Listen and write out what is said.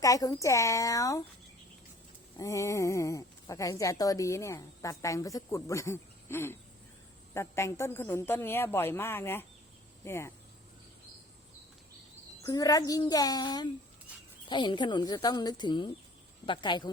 ไก่ของแจ๋ว เออปลาไก่ของแจ๋วตัวดีเนี่ย ตัดแต่งไปสักกุดหมดเลย ตัดแต่งต้นขนุนต้นนี้บ่อยมากนะ เนี่ย คุณรักยิ้มแย้ม ถ้าเห็นขนุนจะต้องนึกถึงปลาไก่ของ